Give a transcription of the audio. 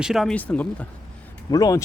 성실함이 있었던 겁니다. 물론.